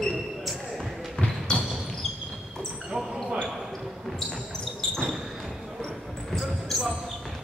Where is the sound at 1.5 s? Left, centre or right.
Centre.